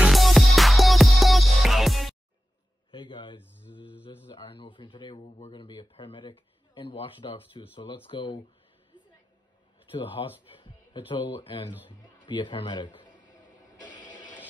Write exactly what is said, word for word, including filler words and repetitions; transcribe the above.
Hey guys, this is Iron Wolf here, and today we're going to be a paramedic in Watch Dogs two. So let's go to the hospital and be a paramedic.